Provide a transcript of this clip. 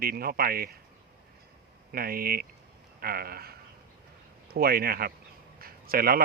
ดินเข้าไป ใน ถ้วยเนี่ยครับ เสร็จแล้ว